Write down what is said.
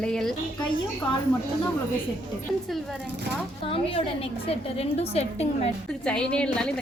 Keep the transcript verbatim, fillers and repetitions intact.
வளையல். கையும் கால் மட்டும்தான் உங்களுக்கு செட்டு. சில்வருங்கக்கா. சாமியோட நெக் செட்டு ரெண்டும் செட்டுங்க மேடம். சைனே இல்லைனாலும் இந்த.